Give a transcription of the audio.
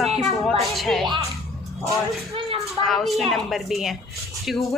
बाकी बहुत अच्छा है। और हाँ, उसमें नंबर भी हैं। चीकू को।